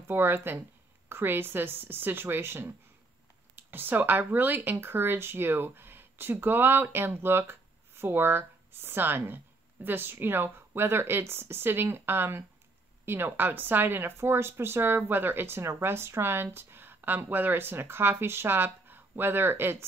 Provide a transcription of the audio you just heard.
Forth and creates this situation. So I really encourage you to go out and look for sun. This, whether it's sitting, outside in a forest preserve, whether it's in a restaurant, whether it's in a coffee shop, whether it's